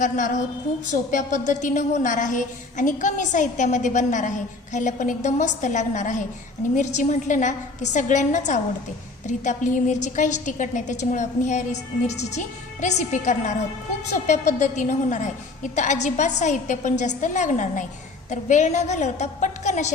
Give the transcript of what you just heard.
करणार आहोत. खूप सोप्या पद्धतीनं होणार आहे आणि कमी साहित्यामध्ये बनणार आहे. खायला पण एकदम मस्त लागणार आहे. आणि मिरची म्हटलं ना की सगळ्यांनाच आवडते. तर इथे आपली ही मिरची काहीच तिखट नाही, त्याच्यामुळे आपण ह्या मिरचीची रेसिपी करणार आहोत. खूप सोप्या पद्धतीनं होणार आहे. इथं अजिबात साहित्य पण जास्त लागणार नाही. तर वेळ न घालवता पटकन अशी.